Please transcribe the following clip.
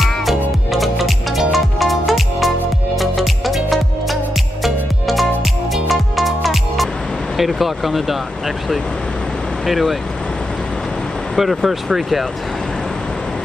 8 o'clock on the dot, actually 8:08. But our first freak out.